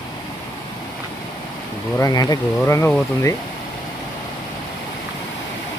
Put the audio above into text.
ఘోరంగా అంటే ఘోరంగా పోతుంది.